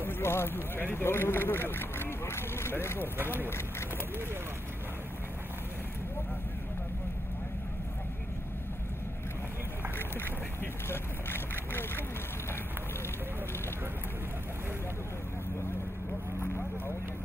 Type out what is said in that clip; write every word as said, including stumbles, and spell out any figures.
Коридор, коридор.